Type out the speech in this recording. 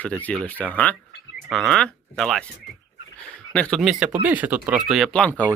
Що ти цілишся, ага? Ага, залазь. У них тут місця побільше, тут просто є планка.